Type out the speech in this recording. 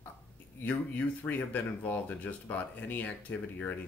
You three have been involved in just about any activity or any.